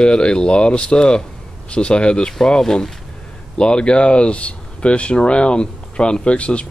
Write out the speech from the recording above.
Had a lot of stuff since I had this problem. A lot of guys fishing around trying to fix this.